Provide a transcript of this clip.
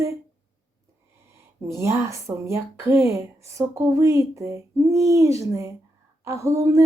М'ясо м'яке, соковите, ніжне, а головне.